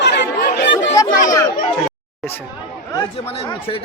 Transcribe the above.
সুখদেব নাইয়া। হয়েছে। হয়েছে মানে ছেলেটা।